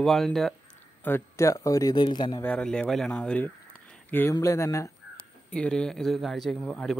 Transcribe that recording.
വാളിന്റെ ഒറ്റ ഒരു ഇതിൽ തന്നെ വേറെ ലെവലാണ്. ആ ഒരു ഗെയിം പ്ലേ തന്നെ ഈ ഒരു ഇത് കാഴ്ച വയ്ക്കുമ്പോൾ അടിപൊളി.